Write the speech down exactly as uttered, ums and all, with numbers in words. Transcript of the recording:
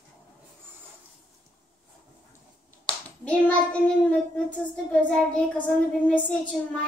Bir maddenin mıknatıslık özelliği kazanabilmesi için.